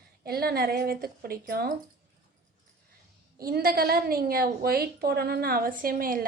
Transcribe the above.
எல்லாம் நிறைய பேத்துக்கு பிடிக்கும். இந்த கலர் நீங்கள் ஒயிட் போடணும்னு அவசியமே இல்லை.